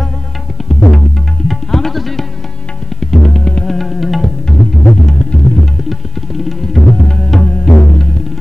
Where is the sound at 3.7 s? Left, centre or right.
Centre.